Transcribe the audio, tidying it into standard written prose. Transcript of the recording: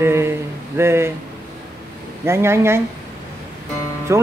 Rê, rê. Nhanh nhanh nhanh. Xuống.